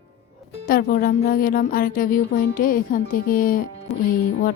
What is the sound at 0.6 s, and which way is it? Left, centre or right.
Speech, left.